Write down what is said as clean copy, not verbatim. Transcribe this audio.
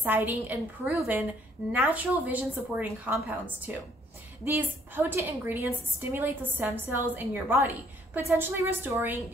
Exciting and proven natural vision supporting compounds too. These potent ingredients stimulate the stem cells in your body, potentially restoring